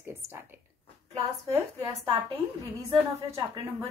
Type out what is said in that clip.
Get started. Class 5th, we are starting revision of your chapter number